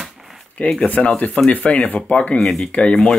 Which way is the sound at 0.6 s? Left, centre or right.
Centre.